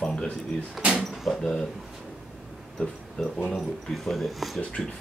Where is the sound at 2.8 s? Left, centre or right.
Left.